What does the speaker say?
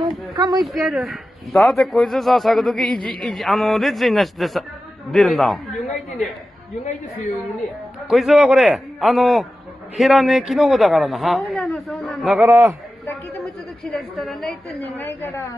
かもいっぱいある。だってこいつさ、咲く時列になしてさ、出るんだ。こいつはこれ、ヘラネキノコだからな。そうなの、そうなの。だから。だけでもちょっと切らしたらないと苦いから。